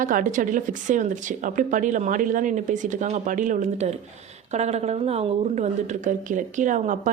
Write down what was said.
அடிச்சடியில் ஃபிக்ஸே வந்துருச்சு. அப்படியே படியில் மாடியில் தான் நின்று பேசிகிட்டு இருக்காங்க. படியில் விழுந்துட்டார். கட கட கடன்னு அவங்க உருண்டு வந்துட்டு இருக்காரு கீழே. கீழே அவங்க அப்பா.